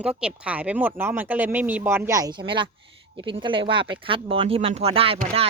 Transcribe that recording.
ก็เก็บขายไปหมดเนาะมันก็เลยไม่มีบอนใหญ่ใช่ไหมล่ะยายพินก็เลยว่าไปคัดบอนที่มันพอได้พอได้